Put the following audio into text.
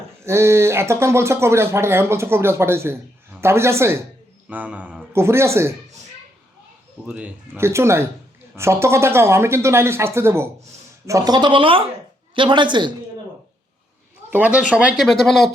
এই এতক্ষণ বলছে কবিরাজ পাঠায়, এখন বলছে কবিরাজ পাঠাইছে। তাবিজ আছে? না না না। কুফুরি আছে? উপরে না। কিচ্ছু নাই। সত্য কথা কও, আমি কিন্তু নাইলে শাস্তি দেবো। সত্য কথা বলো, কে পাঠাইছে? তোমাদের সবাইকে বেঁধে ফেলা হচ্ছে।